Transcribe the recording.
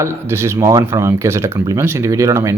This is மோகன் from MKS Tech Implements. இந்த வீடியோவில் நம்ம என்ன